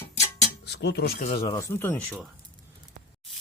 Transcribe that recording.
Скло трошки зажарилось, ну то нічого.